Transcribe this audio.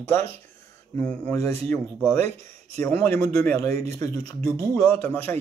Cash. Nous, on les a essayés, on joue pas avec. C'est vraiment des modes de merde. L'espèce de truc debout là, t'as le machin, il